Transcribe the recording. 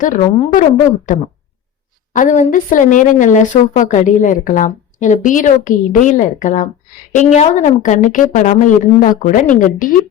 ரொம்ப ரொம்ப உத்தமம். அது வந்து சில நேரங்களில் சோஃபா கடியில் இருக்கலாம், இல்லை பீரோக்கு இடையில இருக்கலாம். எங்கேயாவது நம்ம கண்ணுக்கே படாமல் இருந்தால் கூட நீங்கள் டீப்